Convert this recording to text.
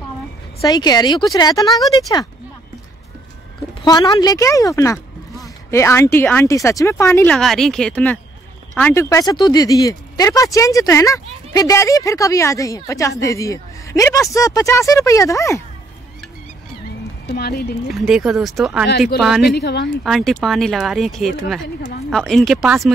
सही कह रही हो, कुछ रहता ना गो दीक्षा। फोन ऑन लेके आई हो अपना? ये आंटी, आंटी सच में पानी लगा रही है खेत में। आंटी को पैसा तू दे दिए, तेरे पास चेंज तो है ना, फिर दे दिए, फिर कभी आ जाइए, 50 दे दिए। मेरे पास 50 ही रुपया तो है। तुम्हारे ही देंगे। देखो दोस्तों, आंटी पानी लगा रही है खेत में। और इनके पास।